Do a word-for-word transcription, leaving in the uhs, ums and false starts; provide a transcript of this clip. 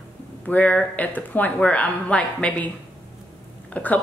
We're at the point where I'm like maybe a couple.